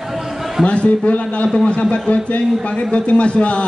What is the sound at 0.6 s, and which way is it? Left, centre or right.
A man's voice, left.